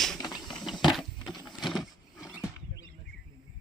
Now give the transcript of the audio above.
तिच्याकडूनच शिकलेलो.